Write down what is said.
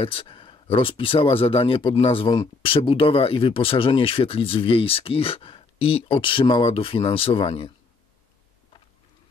Rozpisała zadanie pod nazwą Przebudowa i wyposażenie świetlic wiejskich i otrzymała dofinansowanie.